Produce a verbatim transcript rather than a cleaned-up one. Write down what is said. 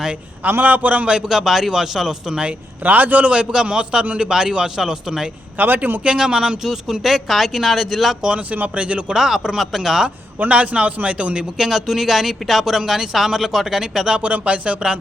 అమలాపురం వైపుగా భారీ వర్షాలు వస్తున్నాయి. రాజోలు వైపుగా మోస్తారు నుండి భారీ వర్షాలు వస్తున్నాయి. కాబట్టి ముఖ్యంగా మనం చూసుకుంటే కాకినాడ జిల్లా, కోనసీమ ప్రజలు కూడా అప్రమత్తంగా ఉండాల్సిన అవసరం అయితే ఉంది. ముఖ్యంగా తుని కానీ, పిఠాపురం కానీ, సామర్లకోట కానీ, పెదాపురం పరిసర ప్రాంతాలు.